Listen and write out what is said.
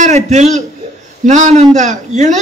நேரத்தில் நான் அந்த இணை.